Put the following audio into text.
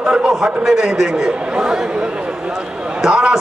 को हटने नहीं देंगे। धारा।